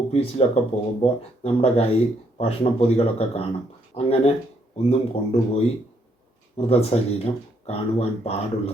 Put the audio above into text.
ഓഫീസിലൊക്കെ പോകുമ്പോൾ നമ്മുടെ കയ്യിൽ ഭക്ഷണപ്പൊതികളൊക്കെ കാണും. അങ്ങനെ ഒന്നും കൊണ്ടുപോയി മൃതശരീരം കാണുവാൻ പാടുള്ളതല്ല.